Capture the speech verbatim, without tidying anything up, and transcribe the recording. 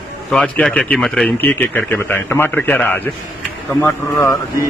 तो आज क्या क्या कीमत रही इनकी, एक एक करके बताएं। टमाटर क्या रहा आज? टमाटर जी।